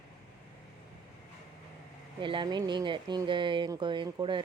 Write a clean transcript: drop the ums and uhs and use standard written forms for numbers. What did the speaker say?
எல்லாமே நீங்கள் என் கூட.